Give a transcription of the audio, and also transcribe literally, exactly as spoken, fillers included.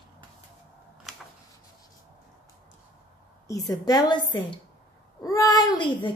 Isabella said, "Riley the